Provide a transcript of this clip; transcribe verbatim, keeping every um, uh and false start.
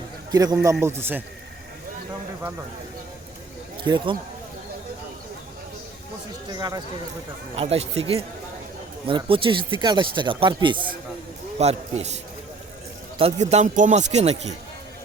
কীরকম দাম বলতেছে? মোটামুটি ভালো। কীরকম? পঁচিশ টাকা, আঠাশ টাকা কইতাছে। আঠাশ থেকে, মানে পঁচিশ থেকে আঠাশ টাকা per piece, per piece. তাহলে কি দাম কম আজকে নাকি?